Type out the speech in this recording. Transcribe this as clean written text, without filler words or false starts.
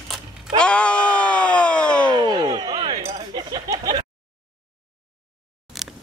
Oh!